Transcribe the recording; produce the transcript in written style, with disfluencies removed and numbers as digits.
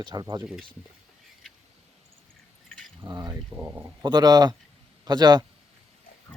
잘 봐주고 있습니다. 아이고, 호돌아 가자.